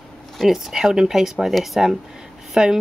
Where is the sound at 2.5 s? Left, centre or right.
Centre.